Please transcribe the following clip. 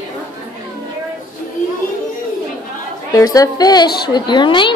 There's a fish with your name.